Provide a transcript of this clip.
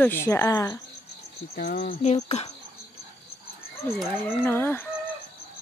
Sợ à. Nếu cả. Giờ nó.